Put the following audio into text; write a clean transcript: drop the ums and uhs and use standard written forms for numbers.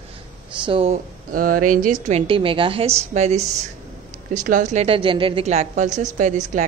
So range is 20 megahertz. By this crystal oscillator generate the clock pulses. By this clock